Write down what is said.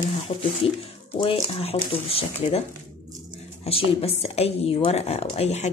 أنا هحط فيه، وهحطه بالشكل ده. هشيل بس اي ورقة أو اي حاجة.